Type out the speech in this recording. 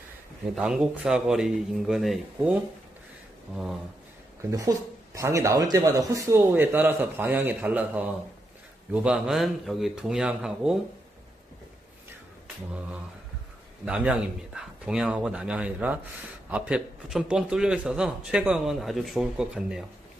난곡사거리 인근에 있고, 근데 방이 나올 때마다 호수에 따라서 방향이 달라서 요 방은 여기 동향하고 남향입니다. 동향하고 남향이라 앞에 좀 뻥 뚫려 있어서 채광은 아주 좋을 것 같네요.